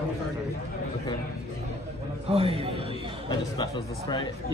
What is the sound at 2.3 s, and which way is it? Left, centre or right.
Speech, right.